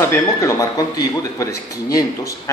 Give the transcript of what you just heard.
Sabemos que lo Marco Antiguo, después de 500